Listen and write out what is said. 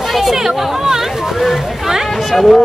Alô.